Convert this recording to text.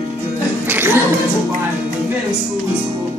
Good. That's why when middle school is cool.